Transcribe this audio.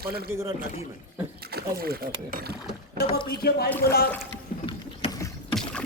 पलट के गिरा नदी में। देखो पीछे भाई बोला।